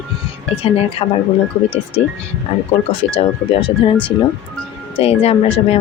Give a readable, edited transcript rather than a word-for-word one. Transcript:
এখানের খাবারগুলো খুবই টেস্টি আর কোল্ড কফিটাও খুবই অসাধারণ ছিল। তো এই যে আমরা সবাই।